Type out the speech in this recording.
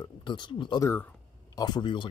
That's with other off-road vehicles.